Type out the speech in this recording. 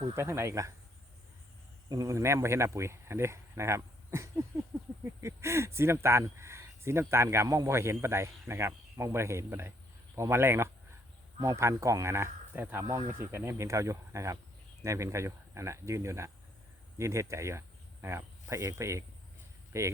ปุ๋ยไปทางไหนอีกล่ะ แนมบ่เห็นอะปุ๋ยอันนี้นะครับ สีน้ำตาล สีน้ำตาลกับมองบ่ค่อยเห็นปานใดนะครับ มองบ่เห็นปานใดพอมาแรงเนาะ มองผ่านกล้องอะนะแต่ถ้ามองจังซี่ก็แนมเห็นเขาอยู่นะครับแนมเห็นเขาอยู่อันน่ะยืนอยู่นะ ยืนเฮ็ดใจอยู่นะครับพระเอกพระเอก พระเอก